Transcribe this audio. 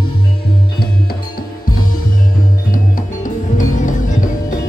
(no speech)